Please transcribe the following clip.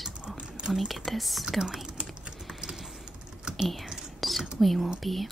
Well, let me get this going and we will be